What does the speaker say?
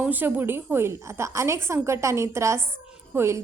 वंशबुडी होईल. आता अनेक संकटांनी त्रास होईल.